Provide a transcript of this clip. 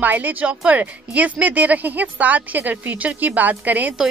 Mileage offer ये इसमें दे रहे हैं। साथ ही अगर फीचर की बात करें तो